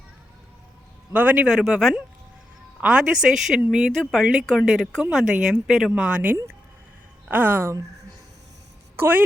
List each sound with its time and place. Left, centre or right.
1.1 s speech: right
1.5 s a woman's voice: centre
2.8 s a woman's voice: centre
7.3 s speech: right
9.0 s a woman's voice: right